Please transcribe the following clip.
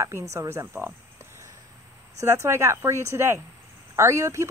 Being so resentful. So that's what I got for you today. Are you a people